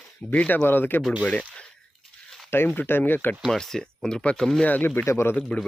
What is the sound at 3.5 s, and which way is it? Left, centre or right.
Speech, centre.